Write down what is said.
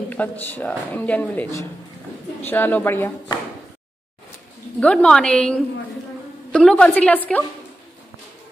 अच्छा, Indian village, चलो बढ़िया। Good morning. तुम लोग कौन सी क्लास के हो?